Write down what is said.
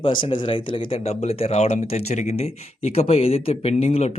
Percentage రైతులకైతే డబ్బులు అయితే రావడం అయితే జరిగింది. ఇకపై ఏదైతే పెండింగ్లో